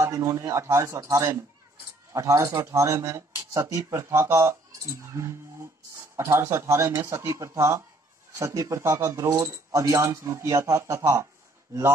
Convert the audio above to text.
इन्होंने 1818 में सती प्रथा का 1818 में सती प्रथा का विरोध अभियान शुरू किया था तथा।